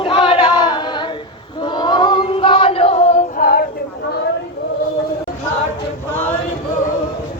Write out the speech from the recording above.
ধারা মঙ্গল ঘট ভর্গ ঘট ভর্গ।